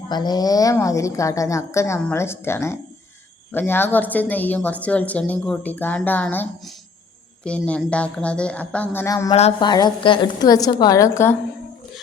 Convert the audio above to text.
പല മാതിരി കാട്ടാൻ ഒക്കെ നമ്മളെ ഇഷ്ടമാണ്. അപ്പം ഞാൻ കുറച്ച് നെയ്യും കുറച്ച് വെളിച്ചെണ്ണയും കൂട്ടിക്കാണ്ടാണ് പിന്നെ ഉണ്ടാക്കണത്. അപ്പം അങ്ങനെ നമ്മളാ പഴമൊക്കെ എടുത്തു വെച്ച പഴമൊക്കെ.